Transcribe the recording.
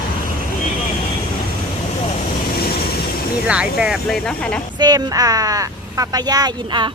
มีหลายแบบเลยนะคะนะ Same papaya in.